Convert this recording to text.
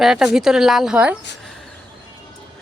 পেয়ারাটা ভিতরে লাল হয়।